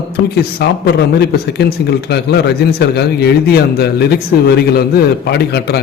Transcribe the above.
தூக்கி சாப்பிட்ற மாதிரி இப்போ செகண்ட் சிங்கிள் ட்ராக்ல ரஜினி சாருக்காக எழுதிய அந்த லிரிக்ஸ் வரிகளை வந்து பாடி காட்டுறாங்க.